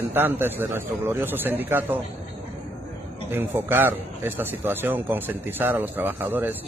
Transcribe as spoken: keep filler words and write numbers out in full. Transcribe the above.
Representantes de nuestro glorioso sindicato, enfocar esta situación, concientizar a los trabajadores.